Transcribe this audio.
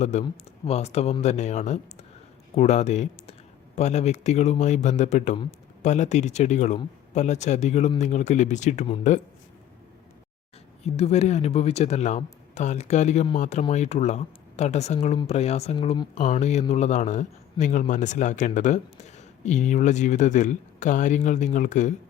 വാസ്തവം തന്നെയാണ്. കൂടാതെ പല വ്യക്തികളുമായി ബന്ധപ്പെട്ടും പല തിരിച്ചടികളും പല ചതികളും നിങ്ങൾക്ക് ലഭിച്ചിട്ടുമുണ്ട്. ഇതുവരെ അനുഭവിച്ചതെല്ലാം താൽക്കാലികം മാത്രമായിട്ടുള്ള തടസ്സങ്ങളും പ്രയാസങ്ങളും ആണ് എന്നുള്ളതാണ് നിങ്ങൾ മനസ്സിലാക്കേണ്ടത്. ഇനിയുള്ള ജീവിതത്തിൽ കാര്യങ്ങൾ നിങ്ങൾക്ക്